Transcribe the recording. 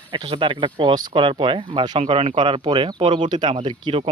একটার সাথে আরেকটা ক্রস করার পরে বা সংকরণ করার পরে পরবর্তীতে আমাদের কীরকম।